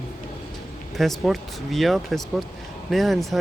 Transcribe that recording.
Passport via passport. Ne yani?